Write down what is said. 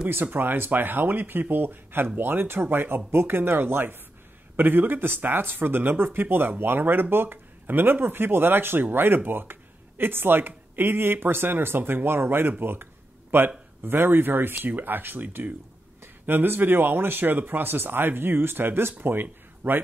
Surprised by how many people had wanted to write a book in their life. But if you look at the stats for the number of people that want to write a book and the number of people that actually write a book, it's like 88% or something want to write a book, but very, very few actually do. Now in this video, I want to share the process I've used to, at this point, write